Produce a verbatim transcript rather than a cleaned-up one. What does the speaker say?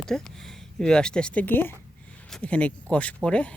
এভাবে আস্তে আস্তে গিয়ে এখানে কষ পড়ে।